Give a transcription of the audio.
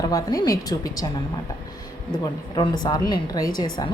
తర్వాతనే మీకు చూపించాను అనమాట. ఇదిగోండి 2 సార్లు నేను ట్రై చేశాను.